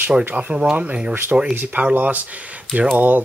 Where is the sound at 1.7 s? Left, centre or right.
Right.